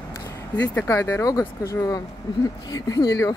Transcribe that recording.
Здесь такая дорога, скажу вам, нелегкая.